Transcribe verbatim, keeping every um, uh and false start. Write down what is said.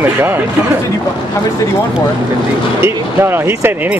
The gun. How much did you, how much did you want for it? He, no, no, he said anything.